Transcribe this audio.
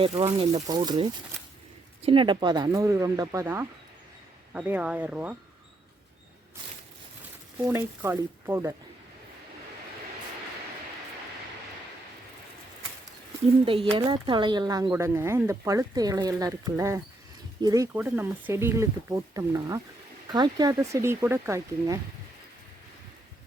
1000 ரூபாங்க இந்த பவுட்ரு. சின்ன டப்பா தான், 100 கிராம் டப்பா தான். அதே 1000 ரூபா. பூனைக்காளி பவுடர். இந்த இலை தலையெல்லாம் கூடங்க, இந்த பழுத்த இலையெல்லாம் இருக்குல்ல, இதை கூட நம்ம செடிகளுக்கு போட்டோம்னா காய்க்காத செடி கூட காய்க்குங்க.